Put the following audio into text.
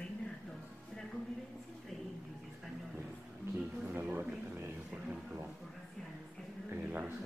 Virreinato, la convivencia entre indios y españoles. Miren, aquí una duda que tenía yo, por ejemplo, la mezcla.